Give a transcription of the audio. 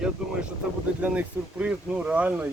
Я думаю, що це буде для них сюрприз. Ну реально.